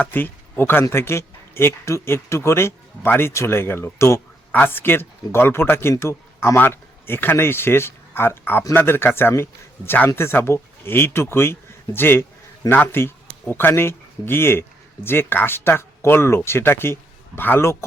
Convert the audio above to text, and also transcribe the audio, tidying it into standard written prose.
নাতি ওখান থেকে একটু একটু করে বাড়ি চলে গেল। তো আজকের গল্পটা কিন্তু আমার এখানেই শেষ। আর আপনাদের কাছে আমি জানতে চাবো এইটুকুই যে নাতি ওখানে গিয়ে যে কাজটা করলো সেটা কি ভালো?